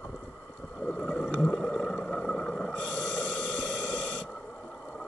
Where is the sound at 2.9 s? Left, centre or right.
Left.